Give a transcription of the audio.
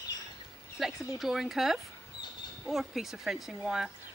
Flexible drawing curve or a piece of fencing wire.